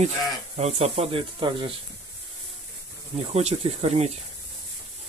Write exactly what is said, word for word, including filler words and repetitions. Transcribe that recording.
Овца падает также. Не хочет их кормить.